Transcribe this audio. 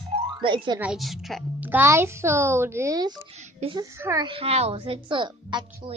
But it's a nice trip. Guys, so this is her house. It's actually.